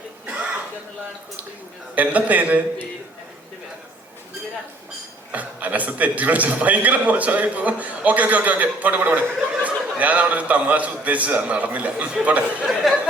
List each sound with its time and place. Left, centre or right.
2.0 s a man's voice: right
5.3 s a man's voice: right
12.6 s speech: centre